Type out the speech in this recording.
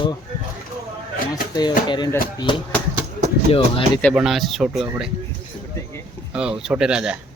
મસ્ત એવો કેરીનો રસ પીએ. જો આ રીતે બનાવે છે છોટું આપણે. હો છોટે રાજા.